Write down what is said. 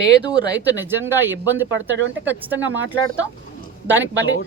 లేదు, రైతు నిజంగా ఇబ్బంది పడతాడు అంటే ఖచ్చితంగా మాట్లాడతాం. దానికి మళ్ళీ.